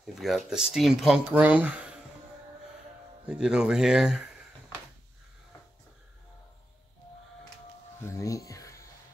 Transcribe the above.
You've got the steampunk room they did over here. Neat.